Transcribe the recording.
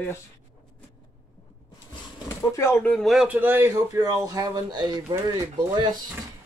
Hope y'all are doing well today. Hope you're all having a very blessed